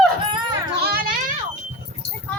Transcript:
พอแล้ว